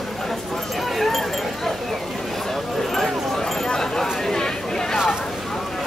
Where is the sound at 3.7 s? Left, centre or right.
Centre.